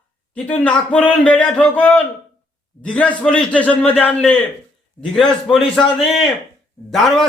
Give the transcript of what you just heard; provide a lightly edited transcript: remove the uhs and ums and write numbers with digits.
तिथून नागपूरहून बेड्या ठोकून दिग्रस पोलीस स्टेशनमध्ये आणले. दिग्रस पोलिसांनी दारव्हा.